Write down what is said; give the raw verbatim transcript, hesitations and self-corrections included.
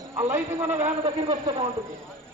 ఆ లైటింగ్ ఉన్న వ్యాన్ దగ్గరికి వస్తే బాగుంటుంది.